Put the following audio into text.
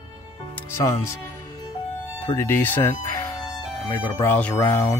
Sounds pretty decent. I'm able to browse around.